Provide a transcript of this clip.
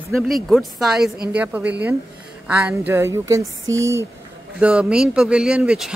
Reasonably good size India Pavilion, and you can see the main pavilion, which